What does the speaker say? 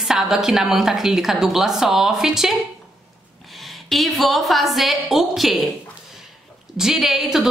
Aqui na manta acrílica dupla soft. E vou fazer o quê? Direito do